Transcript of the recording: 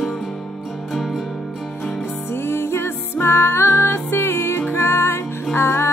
I see you smile, I see you cry.